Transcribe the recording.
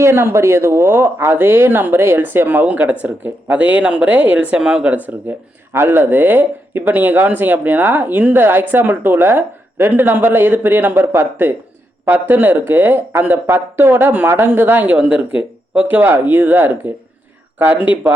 Number எதுவோ அதே நம்பரே எல்சிஎம்மாவும் கிடச்சிருக்கு. அதே நம்பரே எல்சிஎம்மாவும் கிடச்சிருக்கு. அல்லது இப்போ நீங்கள் கவனிச்சிங்க அப்படின்னா இந்த எக்ஸாம்பிள் 2ல் ரெண்டு நம்பரில் எது பெரிய நம்பர்? 10. 10ன்னு இருக்குது. அந்த 10ஓட மடங்கு தான் இங்கே வந்திருக்கு. ஓகேவா? இதுதான் இருக்குது. கண்டிப்பாக.